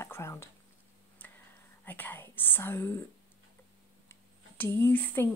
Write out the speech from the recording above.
Background. Okay, so do you think